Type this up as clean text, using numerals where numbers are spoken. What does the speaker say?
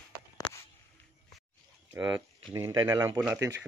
At hinihintay na lang po natin si